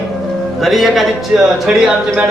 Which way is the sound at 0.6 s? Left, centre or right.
Centre.